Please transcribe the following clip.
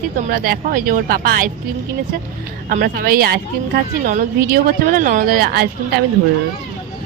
তোমরা দেখো, এই যে ওর পাপা আইসক্রিম কিনেছে, আমরা সবাই আইসক্রিম খাচ্ছি। ননদ ভিডিও করছে বলে ননদের আইসক্রিমটা আমি ধরে রয়েছি।